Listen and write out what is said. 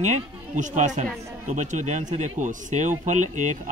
पुष्पासन। तो बच्चों ध्यान से देखो, सेव फल एक।